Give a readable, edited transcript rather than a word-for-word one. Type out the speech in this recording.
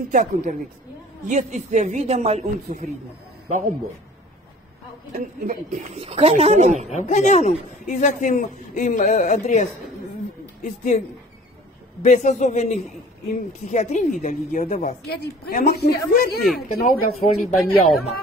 Tag unterwegs. Jetzt ist er wieder mal unzufrieden. Warum wohl? Keine Ahnung, keine Ahnung. Ich sagte ihm, Andreas, ist dir besser so, wenn ich in Psychiatrie wieder liege, oder was? Ja, die Er macht mich fertig. Genau das wollen die bei mir auch machen.